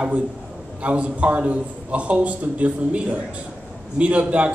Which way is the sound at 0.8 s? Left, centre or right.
Right.